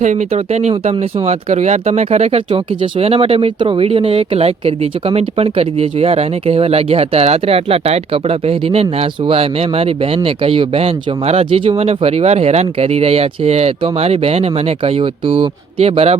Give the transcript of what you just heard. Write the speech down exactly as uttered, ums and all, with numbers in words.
થયું મિત્રો તેની હું તમને શું વાત કરું યાર, તમે ખરેખર ચોંકી જશો. એના માટે મિત્રો વિડીયોને એક લાઇક કરી દેજો, કમેન્ટ પણ કરી દેજો યાર. અને કહેવા લાગ્યા હતા, રાત્રે આટલા ટાઈટ કપડાં પહેરીને ના સુવાય. મેં મારી બહેનને કહ્યું, બહેન, જો મારા જીજુ મને ફરીવાર હેરાન કરી રહ્યા છે. તો મારી બહેને મને કહ્યું હતું તે બરાબર.